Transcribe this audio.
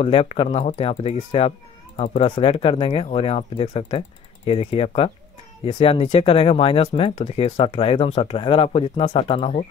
Left करना हो तो यहाँ पे देखिए इससे आप पूरा सेलेक्ट कर देंगे और यहाँ पे देख सकते हैं ये देखिए आपका, जैसे आप नीचे करेंगे माइनस में तो देखिए सट रहा है, एकदम सट रहा है। अगर आपको जितना सटाना हो।